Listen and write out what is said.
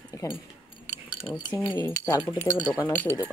এখানে ও চিংড়ি চালপট্টিতে একটা দোকান আছে, ওই দোকান।